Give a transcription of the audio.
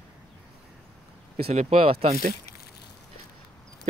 Que se le poda bastante.